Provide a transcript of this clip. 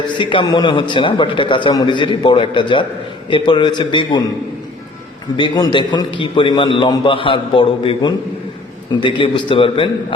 Capsicum মনে হচ্ছে না, বাট এটা কাঁচামরিচেরই বড় একটা জাত। এরপর রয়েছে বেগুন। বেগুন দেখুন কি পরিমাণ লম্বা আর বড় বেগুন, দেখলে বুঝতে পারবেন।